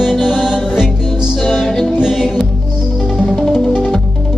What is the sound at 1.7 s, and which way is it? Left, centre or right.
Music, centre.